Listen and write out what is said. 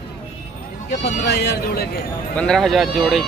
इनके 15,000 जोड़े के। 15,000 जोड़े।